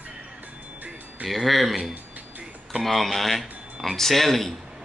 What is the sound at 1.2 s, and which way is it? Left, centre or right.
Speech, centre.